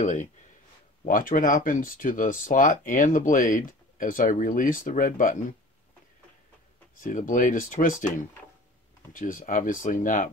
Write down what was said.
Watch what happens to the slot and the blade as I release the red button. See, the blade is twisting, which is obviously not